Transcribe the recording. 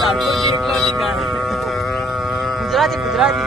Gujarati Gujarati.